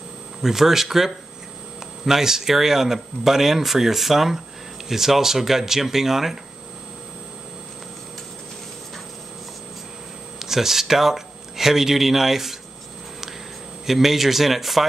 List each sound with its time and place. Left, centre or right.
0.4 s speech: centre
10.4 s speech: centre
13.8 s speech: centre